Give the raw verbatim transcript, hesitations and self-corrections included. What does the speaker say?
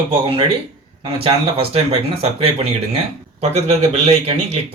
போக முன்னாடி நம்ம சேனலை ஃபஸ்ட் டைம் பார்த்தீங்கன்னா சப்ஸ்கிரைப் பண்ணிக்கிடுங்க. பக்கத்தில் இருக்க பெல் ஐக்கானையும் கிளிக்.